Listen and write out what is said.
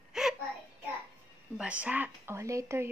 Basa. Oh, later.